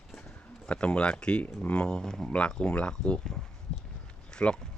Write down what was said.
Ketemu lagi melaku-melaku vlog.